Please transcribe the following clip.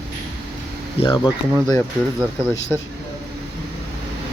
Yağ bakımını da yapıyoruz arkadaşlar.